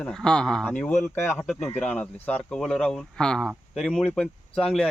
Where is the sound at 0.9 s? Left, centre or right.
Left.